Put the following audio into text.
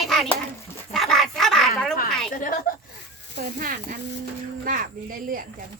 ค่ะนี่ค่ะ20 บาท 20 บาท มาลูกให้ เปิดຮ້ານອັນລາບນີ້ໄດ້ເລື່ອງຈັງ.